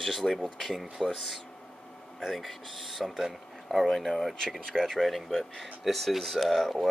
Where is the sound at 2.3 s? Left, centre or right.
Centre.